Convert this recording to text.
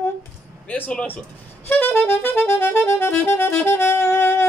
Es solo eso.